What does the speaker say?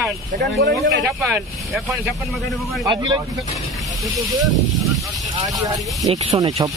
156, 156માં. 156.